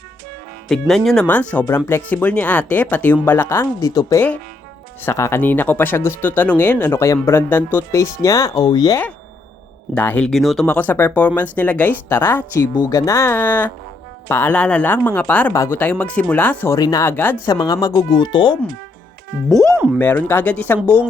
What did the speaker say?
Tignan nyo naman, sobrang flexible ni ate, pati yung balakang, dito pe. Saka kanina ko pa siya gusto tanungin, ano kayang brand ng toothpaste niya? Oh yeah! Dahil ginutom ako sa performance nila guys, tara, chibuga na! Paalala lang mga par, bago tayo magsimula, sorry na agad sa mga magugutom. Boom! Meron kagad isang buong